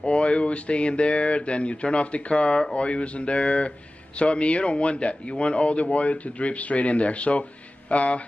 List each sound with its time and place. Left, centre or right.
0.0 s speech: left